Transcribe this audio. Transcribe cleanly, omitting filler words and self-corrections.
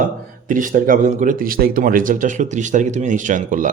30 তারিখে আবেদন করে 30 তারিখ তোমার রেজাল্ট আসলো, 30 তারিখে তুমি নিশ্চয়ন করলা।